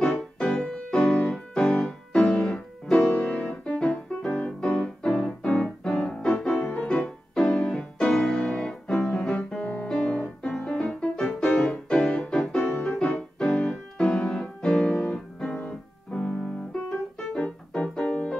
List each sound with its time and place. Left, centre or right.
0.4 s music: centre
3.1 s music: left
3.7 s keyboard: centre
7.3 s music: centre
15.6 s keyboard: left
17.3 s music: centre